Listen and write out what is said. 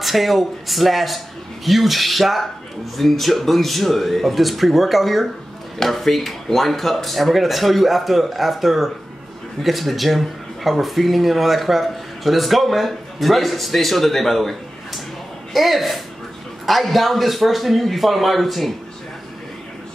Cocktail slash huge shot Bonjour. Of this pre-workout here. In our fake wine cups. And we're gonna tell you after we get to the gym how we're feeling and all that crap. So let's go, man. You ready? Today's show today, by the way. If I down this first than you, you follow my routine.